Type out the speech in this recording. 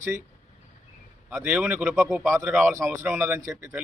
ఆ దేవుని కృపకు పాత్ర కావాల్సిన అవసరం ఉన్నదని చెప్పి.